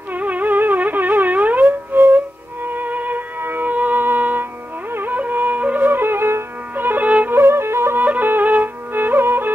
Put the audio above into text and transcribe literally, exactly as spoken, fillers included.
(no speech)